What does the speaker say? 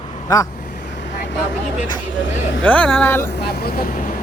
เนาะ ตามไป21 ปีเลยเนี่ย เออนั่นแหละ ตามบนต้น